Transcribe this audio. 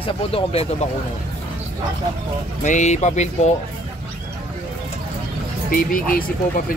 Isa po ito, kompleto bakuna. May papel po. PBKC po, papel.